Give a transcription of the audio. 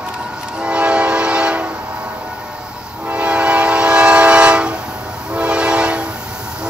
(no speech)